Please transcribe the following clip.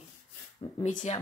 Metye a.